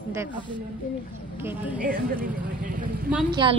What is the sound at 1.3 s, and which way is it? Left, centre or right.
Speech, centre.